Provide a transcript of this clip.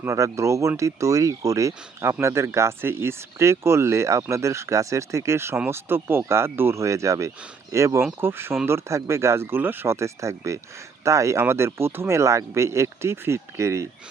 আপনারা দ্রবণটি তৈরি করে আপনাদের গাছে স্প্রে করলে আপনাদের গাছের থেকে সমস্ত পোকা দূর হয়ে যাবে এবং খুব সুন্দর থাকবে, গাছগুলো সতেজ থাকবে। তাই আমাদের প্রথমে লাগবে একটি ফিটকিরি।